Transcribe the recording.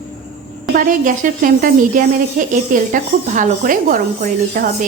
এবারে গ্যাসের ফ্লেমটা মিডিয়ামে রেখে এই তেলটা খুব ভালো করে গরম করে নিতে হবে।